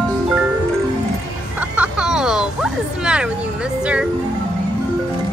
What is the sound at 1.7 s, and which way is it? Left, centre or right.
Music, centre.